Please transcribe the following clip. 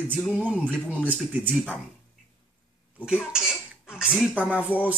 Deal yon moun, m vle pou moun respekte deal pa m. Ok? Deal pa m avè w.